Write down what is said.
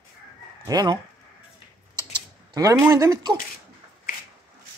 Ayan oh. Tanggalin mo nga yung damit ko.